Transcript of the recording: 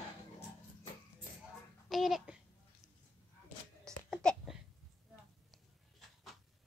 Ayo dek. Cepet dek.